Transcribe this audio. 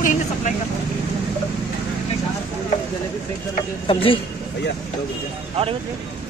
सब्जी।